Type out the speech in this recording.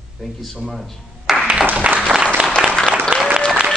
Thank you so much.